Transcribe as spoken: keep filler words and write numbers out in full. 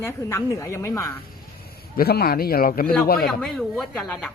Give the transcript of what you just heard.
นี้คือน้ำเหนือยังไม่มา เดี๋ยวถ้ามานี่เราจะไม่รู้ว่า เราก็ยังไม่รู้ว่าจะระดับ